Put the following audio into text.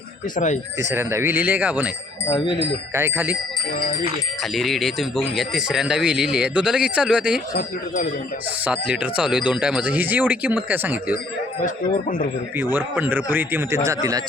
तिसरा आहे. तिसऱ्यांदा वेलेली आहे का आपण आहे? वेलेले. काय खाली? रेडी. खाली रेडी आहे. तुम्ही बघून घ्या, तिसऱ्यांदा वेलेली आहे. दुधाला किती चालू आहे आता हे? 7 लिटर चालू दोन. 7 लिटर चालू आहे दोन टायमाचं. ही जी एवढी किंमत काय सांगितली हो? बस, प्युअर पंढरपूर. प्युअर पंढरपूर येते म्हणते जातीला.